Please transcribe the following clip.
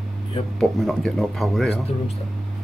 Yep. But we're not getting no power here. The room.